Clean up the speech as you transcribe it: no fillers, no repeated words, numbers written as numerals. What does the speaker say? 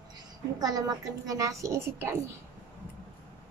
Ni kalau makan dengan nasi ni sedap ni.